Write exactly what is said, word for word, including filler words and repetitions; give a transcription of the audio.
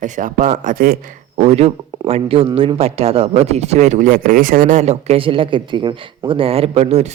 അപ്പോൾ അത് ഒരു വണ്ടി ഒന്നിനും പറ്റാതെ അപ്പോൾ തിരിച്ച് വരൂല ഗൈസ്. അങ്ങനെ ലൊക്കേഷനിലൊക്കെ എത്തിക്കണം. നമുക്ക് നേരെ ഇവിടുന്ന് ഒരു.